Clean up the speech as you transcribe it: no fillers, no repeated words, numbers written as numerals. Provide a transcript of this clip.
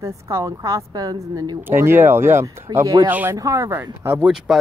The Skull and Crossbones and the New Order. And Yale, yeah. For Yale and Harvard. Of which, by